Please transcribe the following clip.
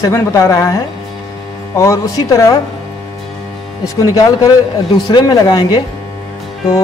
बता रहा है। और उसी तरह इसको निकाल कर दूसरे में लगाएंगे तो।